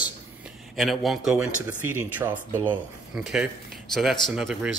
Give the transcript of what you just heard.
And it won't go into the feeding trough below, okay? So that's another reason.